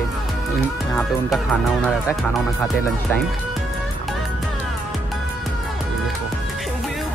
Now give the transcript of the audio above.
यहाँ पे उनका खाना वाना रहता है, खाना वाना खाते हैं लंच टाइम। ये देखो।